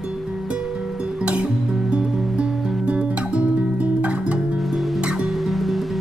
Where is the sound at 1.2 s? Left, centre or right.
Right.